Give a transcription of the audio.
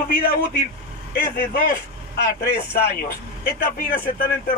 Vida útil es de 2 a 3 años. Estas vigas se están enterrando.